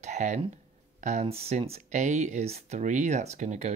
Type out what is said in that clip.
10. And since A is 3, that's going to go